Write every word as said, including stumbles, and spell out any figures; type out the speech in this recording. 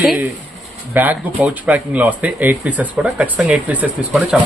Bag pouch packing లో వస్తాయి eight pieces కూడా. ఖచ్చితంగా ఎయిట్ పీసెస్ తీసుకోండి, చాలా.